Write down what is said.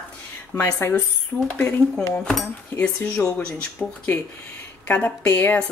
Mas saiu super em conta esse jogo, gente, porque cada peça.